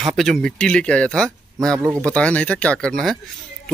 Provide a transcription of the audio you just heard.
यहाँ पे जो मिट्टी लेके आया था, मैं आप लोगों को बताया नहीं था क्या करना है। तो।